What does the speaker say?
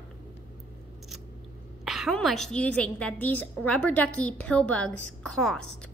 How much do you think that these rubber ducky pill bugs cost?